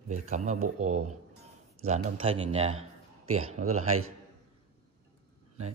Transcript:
Về cắm vào bộ dàn âm thanh ở nhà, tỉa nó rất là hay. Đấy.